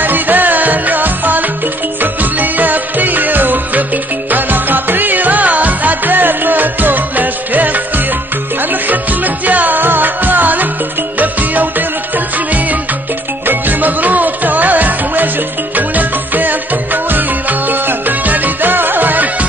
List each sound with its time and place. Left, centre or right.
0.0 s music: right
8.8 s music: right
13.5 s music: right